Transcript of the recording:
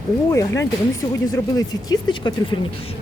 Ой, а гляньте, вони сьогодні зробили ці тістечка трюфельні.